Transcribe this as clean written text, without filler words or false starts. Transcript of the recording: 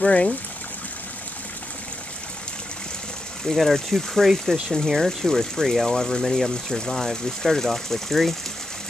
Spring. We got our two crayfish in here, two or three, however many of them survived. We started off with three.